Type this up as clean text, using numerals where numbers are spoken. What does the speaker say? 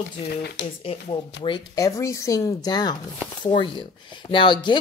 Do is it will break everything down for you. Now it gives